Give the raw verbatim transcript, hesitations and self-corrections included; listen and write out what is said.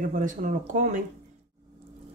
Que por eso no los comen.